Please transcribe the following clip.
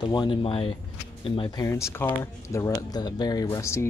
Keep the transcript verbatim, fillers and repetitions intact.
The one in my in my parents' car, the ru- the very rusty.